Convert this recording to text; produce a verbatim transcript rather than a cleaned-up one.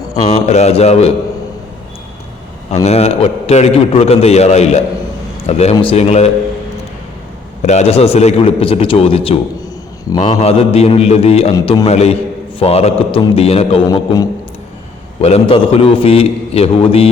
ആ രാജാവ് അങ്ങനെ ഒറ്റയടിക്ക് വിട്ടുകൊടുക്കാൻ തയ്യാറായില്ല. അദ്ദേഹം മുസ്ലിങ്ങളെ രാജസദസ്സിലേക്ക് വിളിപ്പിച്ചിട്ട് ചോദിച്ചു, മാ ഹാദദ്ദീനുല്ലദീ അന്തും അലൈ ഫാറഖത്തും ദീന കൗമക്കും വലം തദ്ഖുലൂ ഫി യഹൂദി.